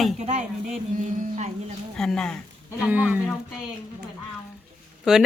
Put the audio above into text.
ก็ได้นี่เด้ นี่เด้ ไข่เห็ดละโงก หั่นน่ะ เห็ดละโงกไปลงเตงเพิ่นเอา เพิ่น